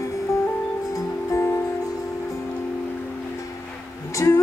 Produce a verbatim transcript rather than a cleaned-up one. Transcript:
Do.